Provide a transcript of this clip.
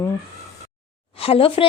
Hello.